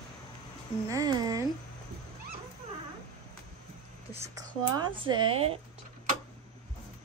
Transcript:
And then this closet.